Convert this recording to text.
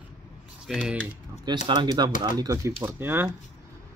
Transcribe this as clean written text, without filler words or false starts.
Oke, sekarang kita beralih ke keyboardnya.